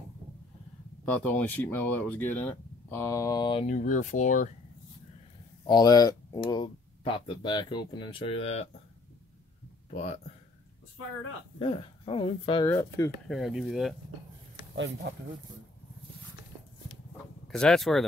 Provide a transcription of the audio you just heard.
About the only sheet metal that was good in it. New rear floor. All that. We'll pop the back open and show you that. But let's fire it up. Yeah. Oh, we can fire it up too. Here, I'll give you that. I haven't popped the hood for you. Because that's where the